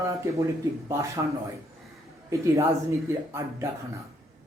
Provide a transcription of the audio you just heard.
কেবল একটি বাসা নয়, এটি রাজনীতির আড্ডাখানা।